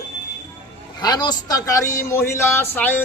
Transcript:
হেনস্থাকারী মহিলা।